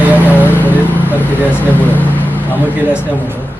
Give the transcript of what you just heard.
या गावावर बरेच उपकार केले असल्यामुळं, कामं केले असल्यामुळं.